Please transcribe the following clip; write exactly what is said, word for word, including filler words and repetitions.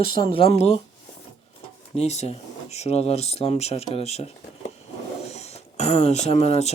Islandı lan bu. Neyse. Şuralar ıslanmış arkadaşlar. Hemen aç.